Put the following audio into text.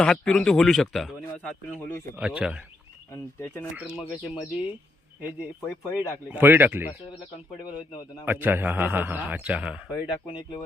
हात फिरून तू होलू शकता. दोन्ही बाजू हात फिरून होलू शकतो. आणि त्याच्यानंतर मग असे मध्ये हे जे फळी फळी टाकली. फळी टाकली. कम्फर्टेबल होत नव्हतं ना. अच्छा, हा हा हा हा अच्छा हा. फळी टाकून एक लेवल.